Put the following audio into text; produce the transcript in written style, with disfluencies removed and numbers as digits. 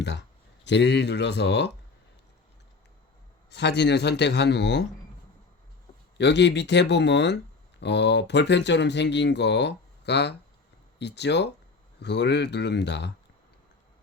갤러리를 눌러서 사진을 선택한 후 여기 밑에 보면 볼펜처럼 생긴 거가 있죠? 그거를 누릅니다.